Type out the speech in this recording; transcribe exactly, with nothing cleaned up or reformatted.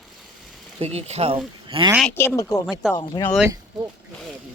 ไปกินข้าวหาเก็บมาโกะไม่ตองพี่น้องเอ้ย พวกเห็น